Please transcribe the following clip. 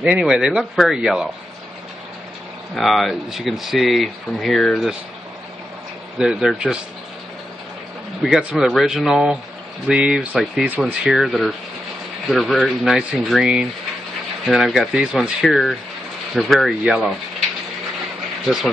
Anyway, they look very yellow. As you can see from here, they're just, we got some of the original leaves, like these ones here that are very nice and green, and then I've got these ones here, they're very yellow. This